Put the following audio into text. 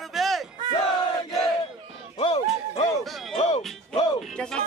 Sangue! Oh, oh, oh, oh!